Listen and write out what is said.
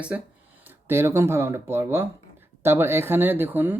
আছে, তো এরকমভাবে আমরা পড়ব। তারপর এখানে দেখুন।